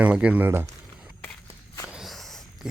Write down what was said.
ഞങ്ങളൊക്കെ ഉണ്ട് കേട്ടാ.